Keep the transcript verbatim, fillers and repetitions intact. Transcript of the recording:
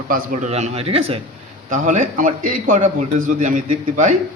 পাঁচ ভোল্টের রান হয়, ঠিক আছে? তাহলে আমার এই কয়টা ভোল্টেজ যদি আমি দেখতে পাই।